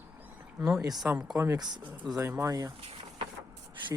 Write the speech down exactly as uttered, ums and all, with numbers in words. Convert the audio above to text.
Ну і сам комікс займає.